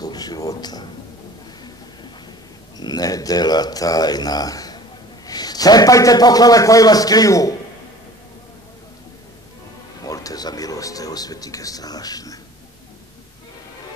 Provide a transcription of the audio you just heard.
Života. Nedela tajna. Cepajte poklove koji vas kriju. Molite za milost te osvetnike strašne.